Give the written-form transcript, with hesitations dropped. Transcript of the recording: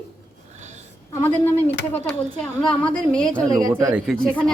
আমাদের নামে মিথ্যে কথা বলছে। আমরা আমাদের মেয়ে চলে গেছে সেখানে।